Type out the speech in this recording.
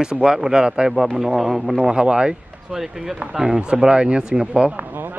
Sebuat udah datai ba menua Hawaii. Seberainya Singapore.